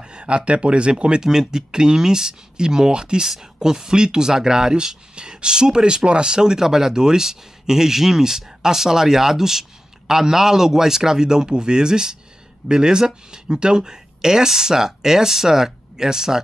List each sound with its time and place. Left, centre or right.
0.0 s a sound: right
0.5 s speech: right
1.2 s speech: right
5.1 s speech: right